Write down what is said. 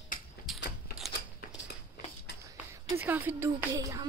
बस काफ़ी धूप है यहाँ।